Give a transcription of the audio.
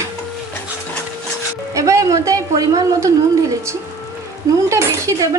এবার এর মধ্যে আমি পরিমাণ মতো নুন ঢেলেছি। নুনটা বেশি দেবেন।